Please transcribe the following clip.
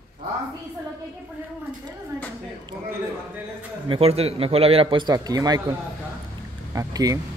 Ah. Sí, solo que hay que poner un mantel o no hay mantel. Sí, mejor lo hubiera puesto aquí, Michael. Aquí.